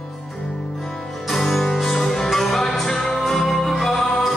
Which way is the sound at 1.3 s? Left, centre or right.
Centre.